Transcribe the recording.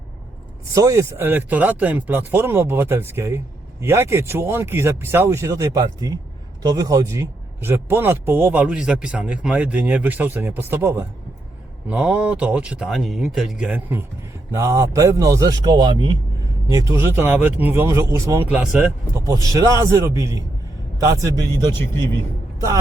Co jest elektoratem Platformy Obywatelskiej, jakie członki zapisały się do tej partii, to wychodzi, że ponad połowa ludzi zapisanych ma jedynie wykształcenie podstawowe. No to czytani, inteligentni. Na pewno ze szkołami. Niektórzy to nawet mówią, że ósmą klasę to po 3 razy robili. Tacy byli dociekliwi.